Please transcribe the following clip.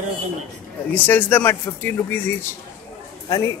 He sells them at 15 rupees each, and he